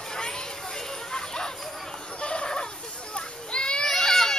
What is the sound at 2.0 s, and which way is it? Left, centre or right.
Children playing, left.